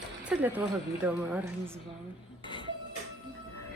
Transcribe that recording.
Це для твого відео ми організували.